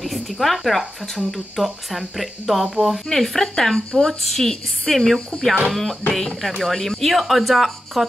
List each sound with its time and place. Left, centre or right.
0.0 s speech: centre
3.1 s speech: centre
5.3 s speech: left
5.7 s speech: centre
7.2 s speech: centre